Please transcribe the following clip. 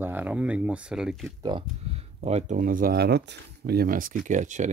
Áram, még most szerelik itt a ajtón az árat, ugye, mert ezt ki kell cserélni.